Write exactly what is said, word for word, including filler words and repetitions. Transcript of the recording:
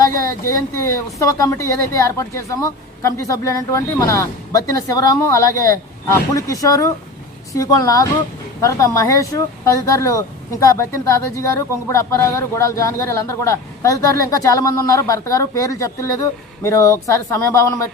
అలాగే జయంతి ఉత్సవ కమిటీ ఏదైతే ఏర్పాటు చేశామో కమిటీ సభ్యులైనటువంటి మన బత్తిన శివరాము, అలాగే ఆ, పులి కిషోరు, శ్రీకోల్ నాగు, తర్వాత మహేష్ తదితరులు, ఇంకా బత్తిన తాతాజీ గారు, కొంగుపూడి అప్పారావు గారు, గుడాల జాన్ గారు, వీళ్ళందరూ కూడా తదితరులు ఇంకా చాలా మంది ఉన్నారు. భరత్ గారు పేర్లు చెప్తలేదు, మీరు ఒకసారి సమయభావన బట్టి.